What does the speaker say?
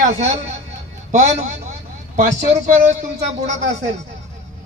असेल, पण 500 रुपये रोज तुमचा बुडत असेल.